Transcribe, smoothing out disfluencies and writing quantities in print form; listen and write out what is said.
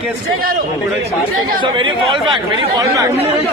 So when you call back, when you call back.